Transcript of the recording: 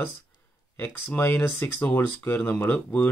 X minus 6 whole square നമ്മൾ.